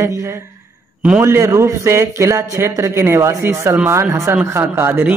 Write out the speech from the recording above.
मूल्य रूप से किला क्षेत्र के निवासी सलमान हसन खां कादरी।